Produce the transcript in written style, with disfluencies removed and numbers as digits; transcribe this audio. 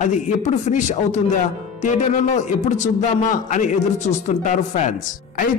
అది ఎప్పుడు ఫినిష్ అవుతుందా, థియేటర్లలో ఎప్పుడు చూద్దామా అని ఎదురు చూస్తుంటారు ఫ్యాన్స్.